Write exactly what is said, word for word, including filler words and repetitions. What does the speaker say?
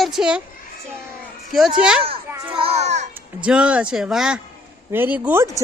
છે? કયો છે? જ છે. વાહ, વેરી ગુડ.